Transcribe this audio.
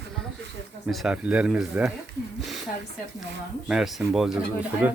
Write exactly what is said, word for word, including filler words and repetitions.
Misafirlerimiz de Servis yapmıyorlarmış. Mersin Bozcaada usulü.